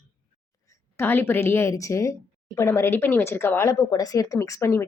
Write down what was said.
தாளிப்பு ரெடி ஆயிருச்சு. இப்போ நம்ம ரெடி பண்ணி வச்சிருக்க வாழைப்பூ கூட சேர்த்து மிக்ஸ் பண்ணி.